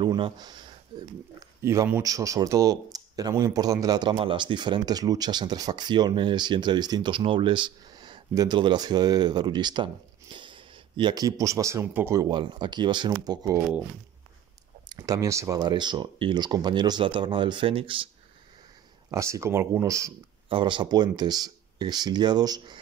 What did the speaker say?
Luna, iba mucho, sobre todo era muy importante la trama, las diferentes luchas entre facciones y entre distintos nobles dentro de la ciudad de Darujhistan. Y aquí pues va a ser un poco igual, aquí va a ser un poco... También se va a dar eso. Y los compañeros de la Taberna del Fénix, así como algunos abrasapuentes exiliados,